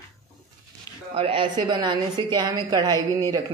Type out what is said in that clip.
और ऐसे बनाने से क्या है, हमें कढ़ाई भी नहीं रखनी।